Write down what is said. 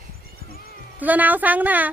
तुझं नाव सांग ना.